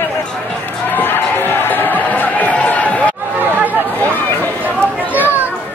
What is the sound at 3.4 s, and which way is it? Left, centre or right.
Chatter, right.